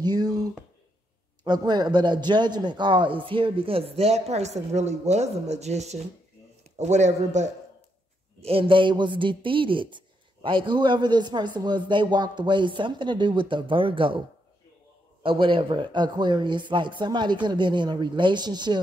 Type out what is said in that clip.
You, Aquarius, but a judgment call is here because that person really was a magician or whatever, and they was defeated. Like whoever this person was, they walked away. Something to do with the Virgo or whatever, Aquarius. Like somebody could have been in a relationship.